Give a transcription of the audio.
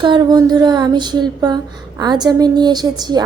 নমস্কার বন্ধুরা, আমি শিল্পা। আজ আমি নিয়ে এসেছি।